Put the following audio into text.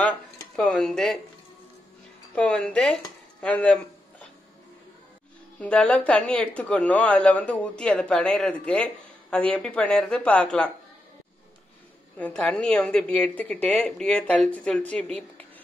இப்போ வந்து அந்த இந்த அளவு தண்ணி எடுத்துக்கணும். அதில் வந்து ஊற்றி அதை பிணையிறதுக்கு அது எப்படி பிணையிறது பார்க்கலாம். தண்ணியை வந்து இப்படி எடுத்துக்கிட்டு இப்படியே தெளித்து தெளித்து இப்படி.